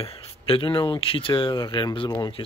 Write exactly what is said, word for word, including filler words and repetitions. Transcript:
بدون اون کیت، قرمز با اون کیت.